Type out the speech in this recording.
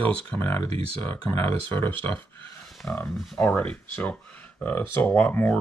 Coming out of these, coming out of this PhotoStuff already. So a lot more.